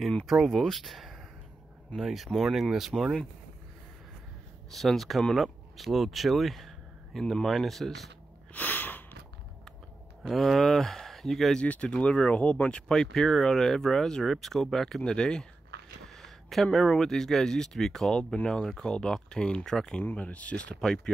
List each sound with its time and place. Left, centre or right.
0.3 s speech: centre
4.6 s speech: centre
8.5 s a sound: left
10.2 s speech: centre
11.6 s speech: left
16.2 s a sound: centre
16.9 s speech: centre
18.3 s speech: left
20.0 s speech: left
20.8 s speech: centre